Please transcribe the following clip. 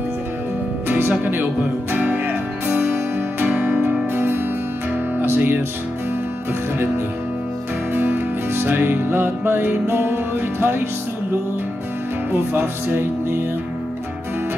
Lisa kan nie ophou as hy eers begin het nie. En sy laat my nooit huis toe loop of afskeid neem.